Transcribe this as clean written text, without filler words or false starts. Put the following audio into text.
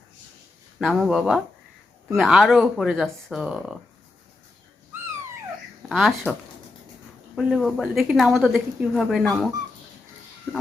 নামো বাবা, তুমি আরও উপরে যাচ্ছ। আসো বললে বাবা, দেখি নামো তো, দেখি কিভাবে নামো।